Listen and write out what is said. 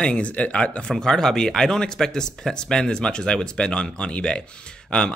Is from Cardhobby, I don't expect to spend as much as I would spend on eBay.